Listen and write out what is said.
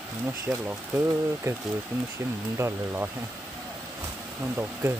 Nó sẽ lọ cứ cái của chúng nó sẽ muốn đó là lọ ha. Nó đầu cơ.